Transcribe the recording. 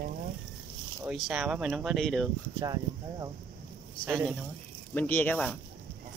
Ôi xa quá mình không có đi được. Xa nhìn thấy không? Xa nhìn không? Bên kia các bạn.